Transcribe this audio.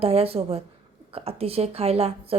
दह्यासोबत अतिशय खायला.